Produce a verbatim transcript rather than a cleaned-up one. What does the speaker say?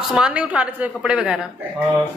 सामान नहीं उठा रहे थे, कपड़े वगैरह?